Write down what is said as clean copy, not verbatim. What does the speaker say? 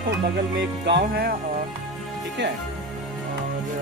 बगल में एक गांव है और ठीक है, और।